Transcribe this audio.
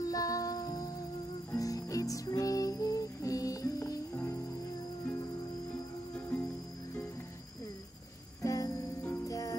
Love, it's real. Dun, dun.